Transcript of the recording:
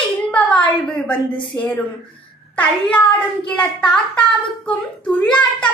இன்ப வாழ்வு வந்து சேரும். தள்ளாடும் கிழ தாத்தாவுக்கும் துள்ளாட்ட.